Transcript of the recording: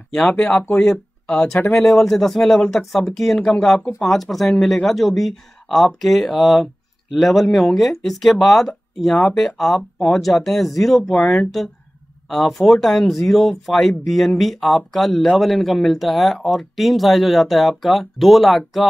यहाँ पे आपको ये छठवें लेवल से 10वें लेवल तक सबकी इनकम का आपको 5% मिलेगा जो भी आपके लेवल में होंगे। इसके बाद यहाँ पे आप पहुँच जाते हैं 0.4 टाइम 05 BNB आपका लेवल इनकम मिलता है और टीम साइज हो जाता है आपका 2 लाख का।